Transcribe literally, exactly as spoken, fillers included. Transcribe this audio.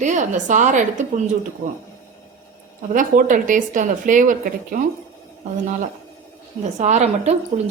அந்த சாறை எடுத்து புழிஞ்சு விட்டுக்குவோம். அப்போ தான் ஹோட்டல் டேஸ்ட்டு அந்த ஃப்ளேவர் கிடைக்கும். அதனால் இந்த சாறை மட்டும் புழிஞ்சு.